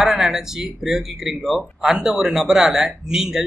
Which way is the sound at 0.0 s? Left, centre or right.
Centre.